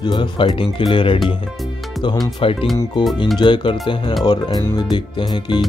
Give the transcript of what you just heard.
जो है फाइटिंग के लिए रेडी हैं। तो हम फाइटिंग को एंजॉय करते हैं और एंड में देखते हैं कि।